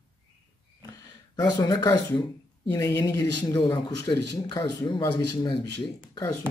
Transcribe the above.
Daha sonra kalsiyum. Yine yeni gelişimde olan kuşlar için kalsiyum vazgeçilmez bir şey. Kalsiyum.